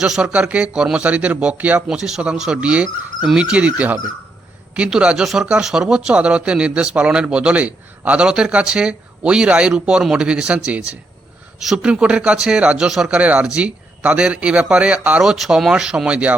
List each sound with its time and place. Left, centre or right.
0.0 s speech: centre
1.9 s speech: centre
11.8 s speech: centre
13.1 s speech: centre
15.2 s speech: centre